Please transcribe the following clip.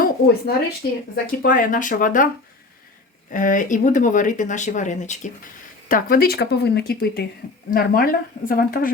Ну ось, нарешті закипає наша вода, і будемо варити наші варенички. Так, водичка повинна кипіти нормально, завантажуємо.